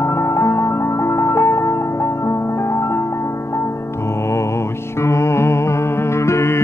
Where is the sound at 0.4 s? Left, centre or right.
Left.